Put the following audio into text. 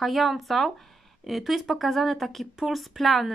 Kochającą. Tu jest pokazany taki puls plan.